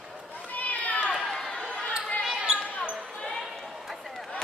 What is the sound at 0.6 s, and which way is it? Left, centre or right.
Run, left.